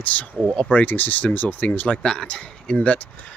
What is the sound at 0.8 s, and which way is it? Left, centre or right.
Speech, left.